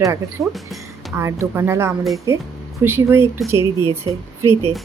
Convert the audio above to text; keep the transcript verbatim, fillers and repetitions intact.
Dragon fruit, আর দোকানওয়ালা আমাদেরকে খুশি হয়ে একটু চেরি দিয়েছে ফ্রিতে।